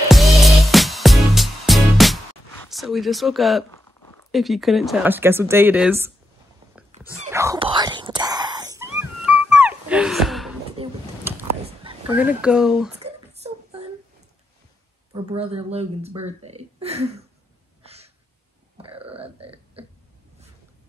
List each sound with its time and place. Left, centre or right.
0.1 s music: centre
2.7 s speech: centre
6.7 s whispering: centre
9.2 s music: centre
11.8 s speech: centre
13.0 s a sound: centre
15.1 s speech: centre
18.8 s grunt: centre